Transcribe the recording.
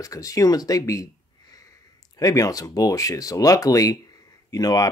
Because humans, they be on some bullshit. So luckily, you know, I